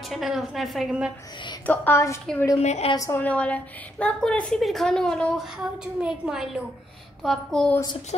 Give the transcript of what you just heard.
Channel of gamer. तो आज की वीडियो में ऐसा होने वाला है, मैं आपको रेसिपी दिखाने वाला हूँ how to make Milo. तो आपको सबसे